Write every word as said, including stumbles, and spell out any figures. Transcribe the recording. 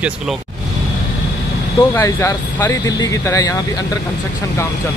के इस व्लॉग। तो गाइस यार सारी दिल्ली की तरह यहाँ भी अंडर कंस्ट्रक्शन काम चल।